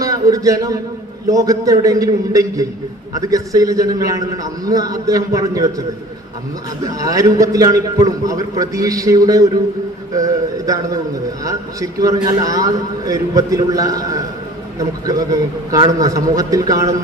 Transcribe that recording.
ഒരു ജനം ലോകത്തെവിടെയെങ്കിലും ഉണ്ടെങ്കിൽ അത് ഗസയിലെ ജനങ്ങളാണെന്നാണ് അന്ന് അദ്ദേഹം പറഞ്ഞു വെച്ചത്. അന്ന് അത് ആ രൂപത്തിലാണ് ഇപ്പോഴും അവർ പ്രതീക്ഷയുടെ ഒരു ഇതാണ് തോന്നുന്നത്. ശരിക്കും പറഞ്ഞാൽ ആ രൂപത്തിലുള്ള നമുക്ക് കാണുന്ന സമൂഹത്തിൽ കാണുന്ന.